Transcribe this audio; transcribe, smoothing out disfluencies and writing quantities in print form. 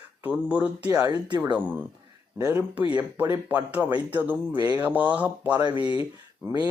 துன்புறுத்தி அழித்துவிடும். நெருப்பு எப்படி பற்ற வைத்ததும் வேகமாக பரவி.